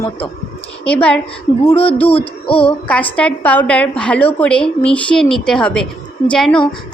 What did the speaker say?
মতো। এবার গুঁড়ো দুধ ও কাস্টার্ড পাউডার ভালো করে মিশিয়ে নিতে হবে, যেন।